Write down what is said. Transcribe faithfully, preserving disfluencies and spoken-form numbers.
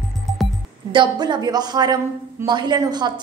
డబ్బుల వ్యవహారం, మహిళను హత్య.